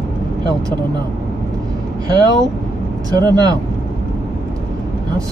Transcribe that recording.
Hell to the no. Hell to the no.